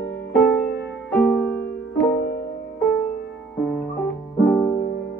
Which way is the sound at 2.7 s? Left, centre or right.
Centre.